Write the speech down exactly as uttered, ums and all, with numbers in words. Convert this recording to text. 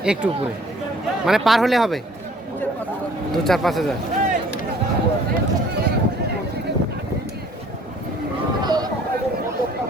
একটু উপরে, মানে পার হলে হবে দু চার পাঁচ হাজার।